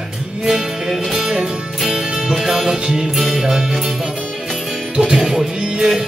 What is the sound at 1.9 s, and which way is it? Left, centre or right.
Music, centre.